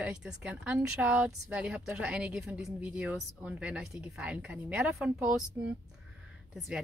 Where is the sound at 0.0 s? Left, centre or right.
Centre.